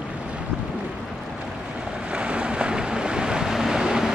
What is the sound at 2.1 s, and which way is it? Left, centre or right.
Waves, right.